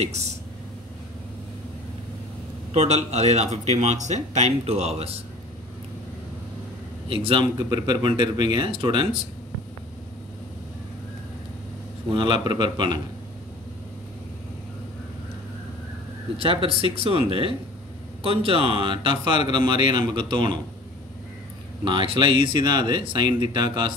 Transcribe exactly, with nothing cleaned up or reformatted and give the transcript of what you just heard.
Six total அதே தான் fifty marks time two hours. எக்ஸாமுக்கு ப்ரிப்பேர் பண்ணிட்டு இருப்பீங்க ஸ்டூடெண்ட்ஸ், ஸோ நல்லா ப்ரிப்பேர் பண்ணுங்கள். இந்த சாப்டர் சிக்ஸ் வந்து கொஞ்சம் டஃப்பாக இருக்கிற மாதிரியே நமக்கு தோணும். நான் ஆக்சுவலாக ஈஸி தான் அது, sine theta cos.